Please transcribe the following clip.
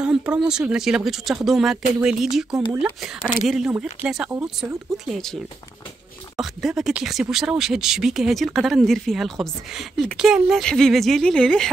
راهم promotion البنات، الا بغيتو تاخذوهم هكا لوالديكم ولا راه دايرين لهم غير 3 اورو 39. أخت دابا قالت لي أختي بشرى واش هاد الشبيكه هادي نقدر ندير فيها الخبز؟ قلت لها لا الحبيبة ديالي لا.